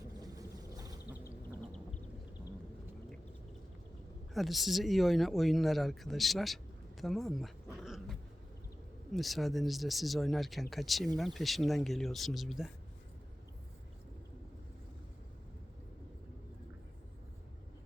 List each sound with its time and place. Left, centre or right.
0.2 s vehicle: centre
4.4 s speech: centre